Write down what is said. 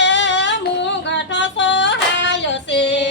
મુંગટ સોહાય છે.